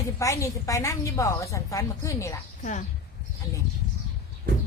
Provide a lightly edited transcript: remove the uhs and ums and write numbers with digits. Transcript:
สิไปนี่สิไปน้ำยี่บอกว่าสันฝันเมื่อคืนนี่ล่ะ ค่ะ อันนี้